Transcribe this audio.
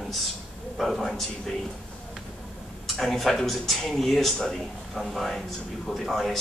Bovine TB. And in fact, there was a 10-year study done by some people called the